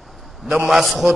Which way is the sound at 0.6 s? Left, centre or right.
Centre.